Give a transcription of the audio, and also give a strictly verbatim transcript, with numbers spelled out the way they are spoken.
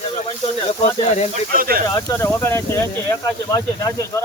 પંચોતેર, અઠ્યોતેર, ઓગણએંસી, એંસી, એકાસી, બાસી, ત્યાસી.